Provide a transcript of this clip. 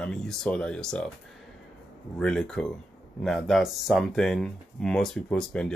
I mean, you saw that yourself. Really cool. Now that's something most people spend